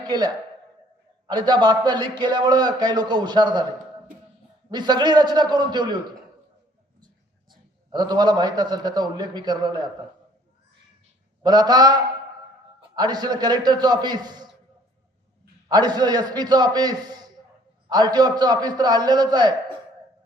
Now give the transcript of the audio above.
केल्या आणि त्या बातम्या लीक केल्यामुळं काही लोक हुशार झाले. मी सगळी रचना करून ठेवली होती. आता तुम्हाला माहित असेल, त्याचा उल्लेख मी करणार नाही आता. पण आता additional कलेक्टरचं office, additional एसपीचं office, आरटीओचं office तर आणलेलंच आहे.